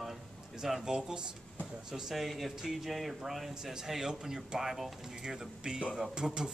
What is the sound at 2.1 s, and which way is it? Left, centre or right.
Speech, centre.